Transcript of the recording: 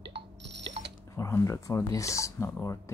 400 for this, not worth.